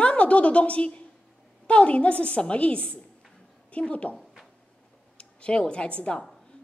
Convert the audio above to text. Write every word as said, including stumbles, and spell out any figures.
那么多的东西，到底那是什么意思？听不懂，所以我才知道。